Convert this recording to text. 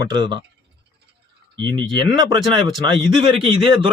தான். இன்னைக்கு என்ன பிரச்சனை ஆகி போச்சுன்னா, இது வரைக்கும் இதே.